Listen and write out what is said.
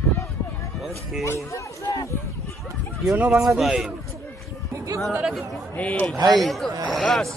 Okay. You know Bangladesh? Fine. Hey. Hi.